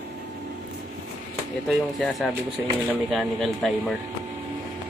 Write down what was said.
Ito yung sinasabi ko sa inyo na mechanical timer.